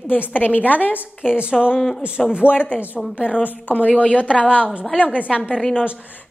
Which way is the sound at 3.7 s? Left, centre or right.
Left.